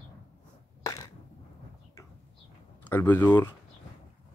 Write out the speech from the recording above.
البذور.